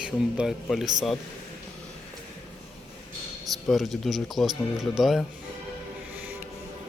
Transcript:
Hyundai Palisade. Спереді дуже класно виглядає.